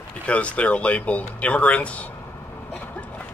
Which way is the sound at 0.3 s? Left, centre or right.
Centre.